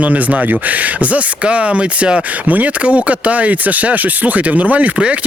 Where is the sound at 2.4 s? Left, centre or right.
Right.